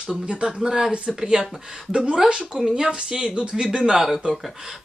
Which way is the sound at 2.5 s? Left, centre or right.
Centre.